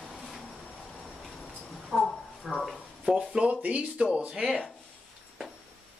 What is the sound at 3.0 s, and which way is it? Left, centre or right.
Speech, centre.